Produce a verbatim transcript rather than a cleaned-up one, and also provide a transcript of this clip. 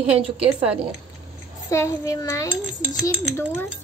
Rende o que, Sarinha? Serve mais de duas.